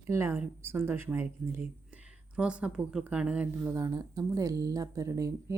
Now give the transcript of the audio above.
എല്ലാവരും സന്തോഷമായിരിക്കുന്നില്ലേ? റോസാപ്പൂക്കൾ കാണുക എന്നുള്ളതാണ് നമ്മുടെ എല്ലാ പേരുടെയും.